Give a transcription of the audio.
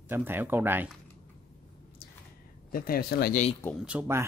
Tôm thẻo câu đài. Tiếp theo sẽ là dây cuộn số 3.